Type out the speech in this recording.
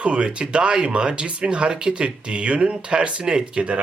Kuvveti daima cismin hareket ettiği yönün tersine etki eder.